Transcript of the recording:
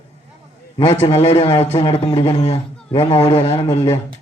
Match நல்லபடியாக வச்சு நடத்தி முடிக்கணுங்க. வேகமா ஓடியா லைன் இல்லையா?